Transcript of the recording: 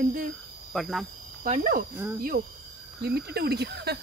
എന്ത്? വണ്ണം. വണ്ണോ? അയ്യോ, ലിമിറ്റിട്ട് കുടിക്കാം.